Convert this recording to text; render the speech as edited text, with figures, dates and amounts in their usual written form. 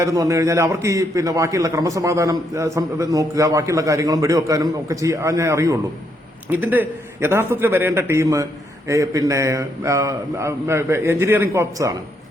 എന്ന് പറഞ്ഞു കഴിഞ്ഞാൽ അവർക്ക് ഈ പിന്നെ ബാക്കിയുള്ള ക്രമസമാധാനം നോക്കുക, ബാക്കിയുള്ള കാര്യങ്ങളും വെടിവെക്കാനും ഒക്കെ ചെയ്യാനേ അറിയുള്ളൂ. ഇതിന്റെ യഥാർത്ഥത്തിൽ വരേണ്ട ടീം പിന്നെ എഞ്ചിനീയറിംഗ് കോപ്സ് ആണ്.